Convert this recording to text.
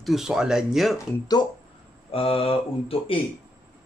Itu soalannya untuk A.